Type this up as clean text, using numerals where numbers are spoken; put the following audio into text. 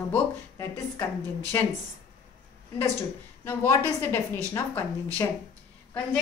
Book, that is conjunctions. Understood? Now what is the definition of conjunction?